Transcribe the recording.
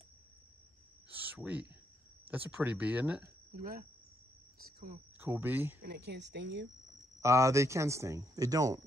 Sweet. That's a pretty bee, isn't it? Yeah. It's cool. Cool bee. And it can't sting you? They can sting. They don't.